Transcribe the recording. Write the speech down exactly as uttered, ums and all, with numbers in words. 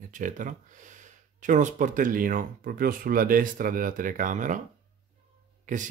eccetera. C'è uno sportellino proprio sulla destra della telecamera che si